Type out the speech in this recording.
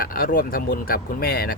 ร่วมทำบุญกับคุณแม่นะ